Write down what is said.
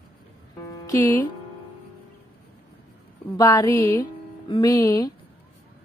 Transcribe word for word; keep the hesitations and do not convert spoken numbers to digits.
के बारे में।